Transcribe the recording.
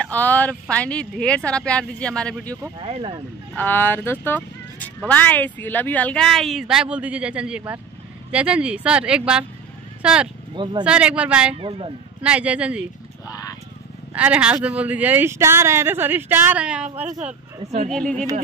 और फाइनली ढेर सारा प्यार दीजिए हमारे वीडियो को। और दोस्तों bye, see you, love you all guys. Bye बोल दीजिए जयचंद जी एक बार, जयचंद जी सर एक बार, सर सर एक बार बाय। नहीं जयचंद जी, अरे हाथ से बोल दीजिए, स्टार है, अरे सर स्टार है आप, अरे सर लीजिए लीजिए।